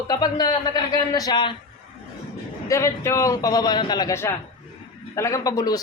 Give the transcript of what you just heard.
Kapag nakargahan na siya, diretsong pababa na talaga siya. Talagang pabulusan.